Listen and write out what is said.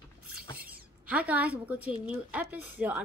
Hi guys, welcome to a new episode.